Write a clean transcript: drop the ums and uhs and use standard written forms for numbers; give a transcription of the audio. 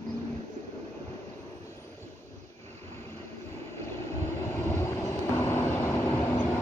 (no speech)